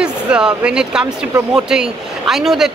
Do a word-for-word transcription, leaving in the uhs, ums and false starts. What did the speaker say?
Uh, when it comes to promoting, I know that.